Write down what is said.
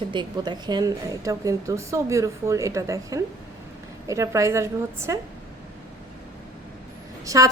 দেখবো, দেখেন এটাও কিন্তু সো বিউটিফুল। এটা দেখেন, এটার প্রাইস আসবে হচ্ছে 7।